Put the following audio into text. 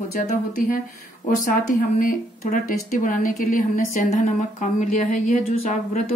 बहुत ज्यादा होती है। और साथ ही हमने थोड़ा टेस्टी बनाने के लिए हमने सेंधा नमक काम में लिया है। यह जूस आप व्रत।